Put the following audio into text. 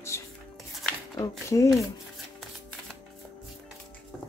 Okay.